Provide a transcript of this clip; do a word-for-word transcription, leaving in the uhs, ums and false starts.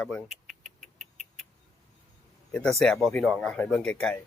เบิ่ง เป็นตาแสบบ่พี่น้องเอาให้เบิ่งไกลๆ